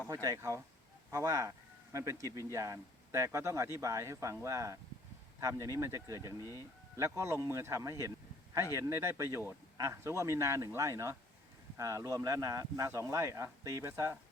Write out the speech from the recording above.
เข้าใจเขา เพราะว่ามันเป็นจิตวิญญาณ แต่ก็ต้องอธิบายให้ฟังว่า ทำอย่างนี้มันจะเกิดอย่างนี้ แล้วก็ลงมือทำให้เห็นได้ประโยชน์อ่ะสมมติว่ามีนา1 ไร่เนาะ รวมแล้วนา2 ไร่อ่ะตีไปซะ